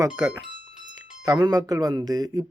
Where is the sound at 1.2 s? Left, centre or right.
Right.